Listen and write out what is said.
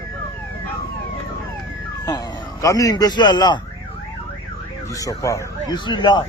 Camille Nguesso est là. Il sort pas. Je suis là.